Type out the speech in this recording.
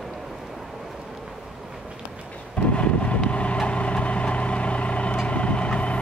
(no speech)